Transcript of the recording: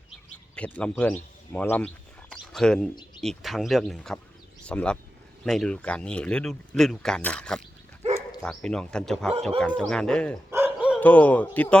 เพชรลำเพลินหมอลำเพลินอีกทางเลือกหนึ่งครับสำหรับในฤดูกาลนี้หรือฤดูกาลหน้าครับ ฝากพี่น้องท่านเจ้าภาพเจ้าการเจ้างานเด้อ โทรติดต่อ